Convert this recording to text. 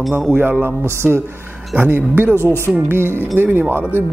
Uyarlanması, hani biraz olsun bir ne bileyim arada.